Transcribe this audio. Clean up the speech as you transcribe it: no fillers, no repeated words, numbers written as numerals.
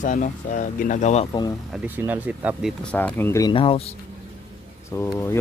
Sa ginagawa kong additional setup dito sa aking greenhouse. So